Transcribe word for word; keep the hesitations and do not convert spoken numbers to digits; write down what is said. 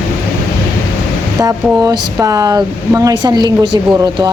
Tapos, pag mga isang linggo siguro to,